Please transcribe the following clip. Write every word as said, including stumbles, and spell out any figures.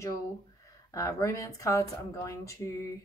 Uh, romance cards I'm going to.